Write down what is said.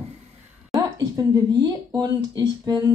Ich bin Vivi und ich bin